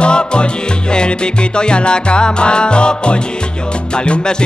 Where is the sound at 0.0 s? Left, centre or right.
Left.